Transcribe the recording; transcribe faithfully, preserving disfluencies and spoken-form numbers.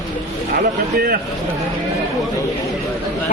હાલો કપી.